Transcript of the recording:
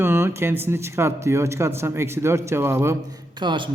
Kendisini çıkart diyor. Çıkartırsam eksi 4 cevabı karşımıza.